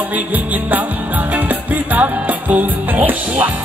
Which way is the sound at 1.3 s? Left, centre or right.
Right.